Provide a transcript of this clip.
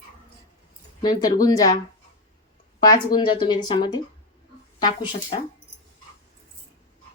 नंतर गुंजा, 5 गुंजा तुम्ही त्याच्यामध्ये टाकू शकता.